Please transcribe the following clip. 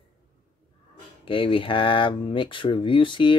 Okay, we have mixed reviews here.